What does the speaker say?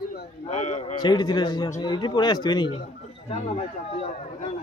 ସେଇଠି ଥିଲେ, ଏଇଠି ପଳେଇ ଆସିଥିବେ ନି?